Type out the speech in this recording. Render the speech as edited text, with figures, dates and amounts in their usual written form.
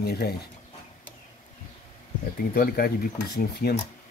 Minha gente. Tem que ter um alicate de bicozinho fino.